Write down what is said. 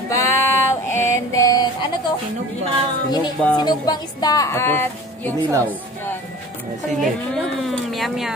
Baw, and then, ano to? Sinugbang. Sinugbang isda Tapos, at yung kinilaw. sauce. Yan. Sili. Yum, yum.